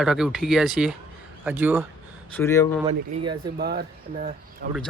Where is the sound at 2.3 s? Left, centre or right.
Centre.